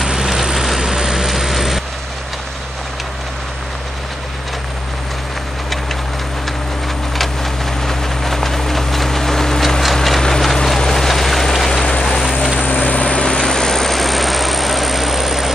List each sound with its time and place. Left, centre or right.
0.0 s vehicle: centre
7.8 s train: centre
12.5 s vehicle: centre
13.4 s vehicle: centre